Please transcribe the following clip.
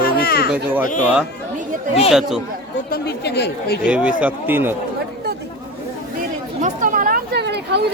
20 रुपयाचो वाटो हा बीटाचो. हे 20क तीनच. मस्त मला आमच्याकडे खाऊ.